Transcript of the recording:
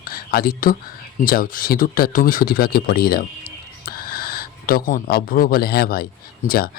আদিত্য, যাও সিঁদুরটা তুমি সুদীপাকে পরিয়ে দাও। তখন অভ্র বলে, হ্যাঁ ভাই যা।